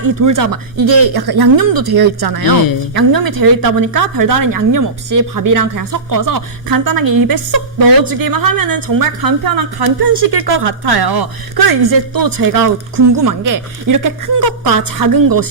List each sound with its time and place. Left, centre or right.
0.0 s a woman's voice: right